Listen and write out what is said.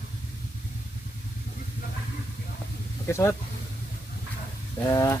Oke sobat, saya